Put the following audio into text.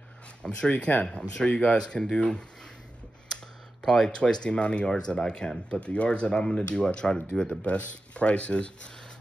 I'm sure you can. I'm sure you guys can do probably twice the amount of yards that I can. But the yards that I'm gonna do, I try to do at the best prices.